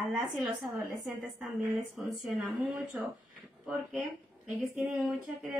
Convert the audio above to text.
A las y los adolescentes también les funciona mucho porque ellos tienen mucha creatividad.